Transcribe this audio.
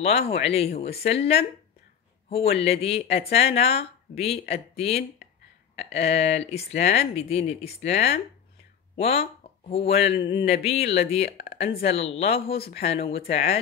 الله عليه وسلم هو الذي أتانا بالدين الإسلام، بدين الإسلام، وهو النبي الذي أنزل الله سبحانه وتعالى.